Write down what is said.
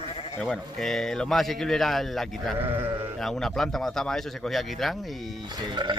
Pero bueno, que lo más asequible era el alquitrán. En alguna planta cuando estaba eso se cogía alquitrán y se